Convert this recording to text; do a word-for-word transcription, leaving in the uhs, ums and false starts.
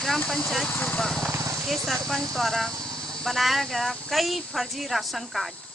ग्राम पंचायत चूबा के सरपंच द्वारा बनाया गया कई फर्जी राशन कार्ड।